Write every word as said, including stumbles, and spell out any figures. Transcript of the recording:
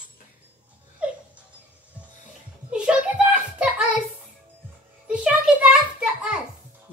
The shark is after us. The shark is after us.